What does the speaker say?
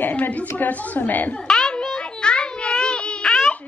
Getting ready to go to swimming. I'm ready.